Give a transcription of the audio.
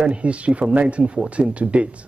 History from 1914 to date.